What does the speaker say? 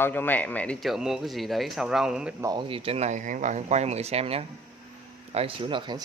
Cho mẹ, mẹ đi chợ mua cái gì đấy, xào rau không biết bỏ cái gì trên này, Khánh vào Khánh quay mọi người xem nhé. Đây xíu nữa Khánh.